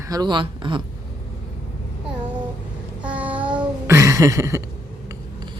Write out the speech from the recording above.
Hello, Hoàng.